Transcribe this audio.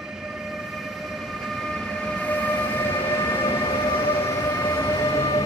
(no speech)